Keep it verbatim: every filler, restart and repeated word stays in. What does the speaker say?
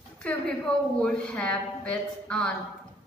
Few people would have bet on.